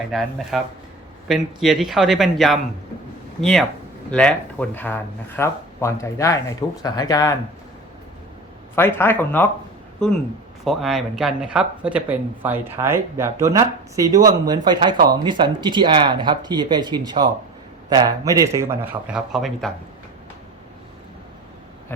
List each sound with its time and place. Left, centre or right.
0.1 s speech: centre
8.7 s speech: centre
10.6 s speech: centre